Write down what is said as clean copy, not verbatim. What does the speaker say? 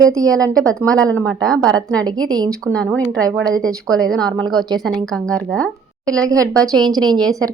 తీయాలంటే బతిమాలాలన్నమాట. భరత్ని అడిగి తీయించుకున్నాను. నేను ట్రైపాడ్ అది తెచ్చుకోలేదు, నార్మల్గా వచ్చేసాను ఇంకా కంగారుగా. పిల్లలకి హెడ్ బాత్ చేయించి నేను చేశారు.